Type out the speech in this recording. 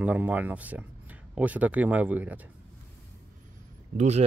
Нормально все. Ось такий має вигляд. Дуже.